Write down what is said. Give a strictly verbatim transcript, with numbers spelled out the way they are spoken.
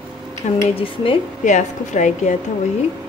हमने जिसमें प्याज को फ्राई किया था वही।